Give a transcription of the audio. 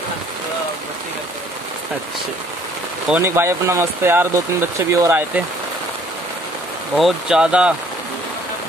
अच्छा कोनिक भाई अपना मस्त है यार, 2-3 बच्चे भी और आए थे, बहुत ज़्यादा।